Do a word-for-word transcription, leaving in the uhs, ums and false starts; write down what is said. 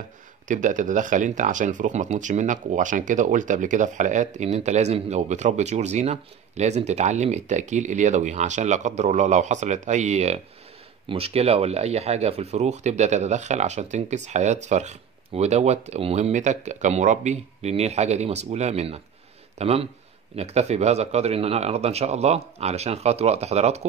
تبدأ تتدخل انت عشان الفروخ ما تموتش منك. وعشان كده قلت قبل كده في حلقات ان انت لازم لو بتربي طيور زينة لازم تتعلم التأكيل اليدوي، عشان لا قدر الله لو حصلت اي مشكلة ولا اي حاجة في الفروخ تبدأ تتدخل عشان تنقذ حياة فرخ، ودوت مهمتك كمربي، لأن الحاجة دي مسؤولة منك. تمام، نكتفي بهذا القدر النهارده ان شاء الله علشان خاطر وقت حضراتكم.